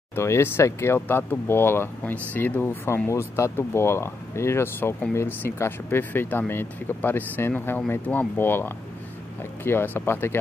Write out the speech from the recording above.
Então esse aqui é o tatu bola, conhecido, o famoso tatu bola. Veja só como ele se encaixa perfeitamente, fica parecendo realmente uma bola. Aqui, ó, essa parte aqui.